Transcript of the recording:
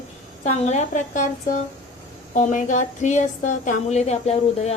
चांगल्या प्रकारचं ओमेगा 3 असतं, त्यामुळे ते आपल्या हृदया.